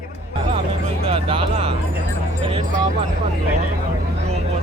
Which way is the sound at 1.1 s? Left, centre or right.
Centre.